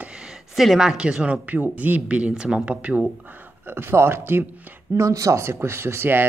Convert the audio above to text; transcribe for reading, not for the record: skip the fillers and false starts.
Se le macchie sono più visibili, insomma un po' più forti, non so se questo sia